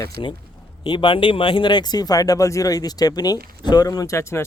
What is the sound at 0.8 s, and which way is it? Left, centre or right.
Speech, left.